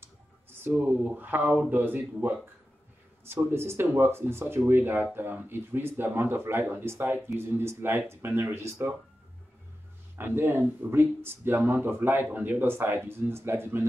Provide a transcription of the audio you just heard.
So how does it work? So the system works in such a way that it reads the amount of light on this side using this light dependent resistor, and then reads the amount of light on the other side using this light dependent.